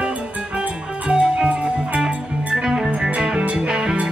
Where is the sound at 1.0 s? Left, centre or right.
Right.